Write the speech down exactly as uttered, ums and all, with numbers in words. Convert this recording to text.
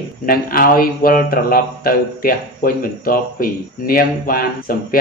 និងឲ្យវិលត្រឡប់ទៅផ្ទះវិញបន្ទាប់ពីនាងបានសំពះ។